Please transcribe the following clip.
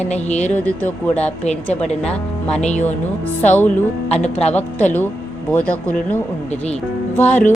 హేరోదుతో కూడా పెంచబడిన మనయోను, సౌలు అను ప్రవక్తలు బోధకులను ఉండిరి. వారు.